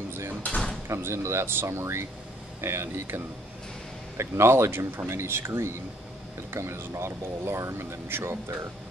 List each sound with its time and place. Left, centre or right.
0.8 s speech: right
4.2 s speech: right